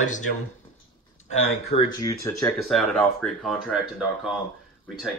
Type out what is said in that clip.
Ladies and gentlemen, I encourage you to check us out at offgridcontracting.com. We take